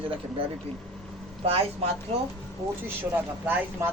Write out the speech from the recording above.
দেখেন baby pink, price মাত্র 2500 টাকা, প্রাইস।